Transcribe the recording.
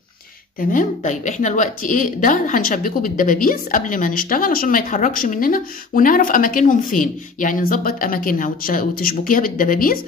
تمام. طيب إحنا دلوقتي إيه ده هنشبكه بالدبابيس قبل ما نشتغل عشان ما يتحركش مننا ونعرف اماكنهم فين، يعني نظبط اماكنها وتشبكيها بالدبابيس.